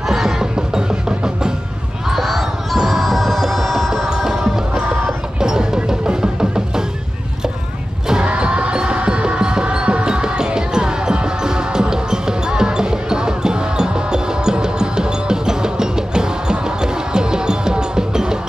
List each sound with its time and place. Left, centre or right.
0.1 s music: centre
2.0 s music: centre
4.1 s music: centre
5.4 s music: centre
8.1 s music: right